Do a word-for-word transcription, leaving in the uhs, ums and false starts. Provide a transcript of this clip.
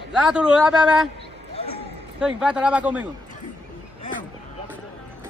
Ra thu lùi ra be be. Thỉnh vai thật ra ba công mình.